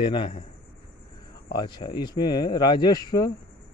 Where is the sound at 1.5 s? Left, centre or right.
Centre.